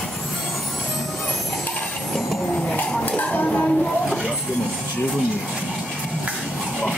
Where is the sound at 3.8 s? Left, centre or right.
Centre.